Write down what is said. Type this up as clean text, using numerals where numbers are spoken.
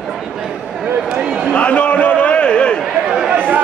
Ah, no, no, no, hey, hey.